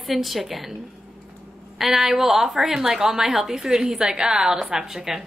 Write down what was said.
And chicken. And I will offer him like all my healthy food and he's like, oh, I'll just have chicken.